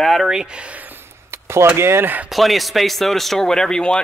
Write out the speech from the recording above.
Battery. Plug in. Plenty of space though to store whatever you want.